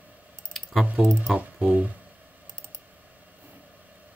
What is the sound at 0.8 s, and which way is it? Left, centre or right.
Speech, right.